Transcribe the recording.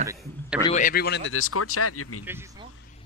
Everyone in the Discord chat, you mean?